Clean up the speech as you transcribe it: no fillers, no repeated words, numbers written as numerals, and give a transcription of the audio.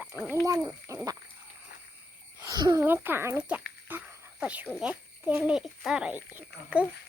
പറഞ്ഞില്ല വേണ്ട, ഞാൻ കാണിക്കാം പശുവിനെ. ഇത്ര നമുക്ക്.